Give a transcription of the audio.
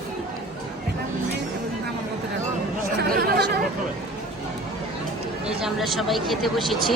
এই যে আমরা সবাই খেতে বসেছি।